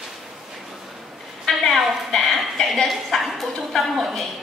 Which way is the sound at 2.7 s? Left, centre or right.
Centre.